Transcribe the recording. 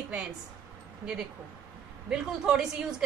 Sequence, ये देखो बिल्कुल थोड़ी सी यूज।